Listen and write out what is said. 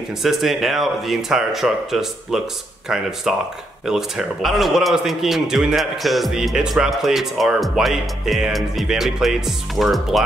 Consistent. Now the entire truck just looks kind of stock. It looks terrible. I don't know what I was thinking doing that because the ItsWrap plates are white and the vanity plates were black.